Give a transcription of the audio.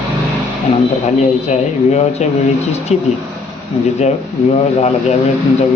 त्यानंतर खाली यायचं आहे, विवाहाच्या वेळेची स्थिती, म्हणजे ज्या विवाह झाला, ज्यावेळेस तुमचा.